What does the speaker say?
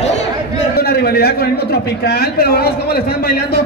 Una rivalidad con el mismo Tropical, pero vemos cómo le están bailando.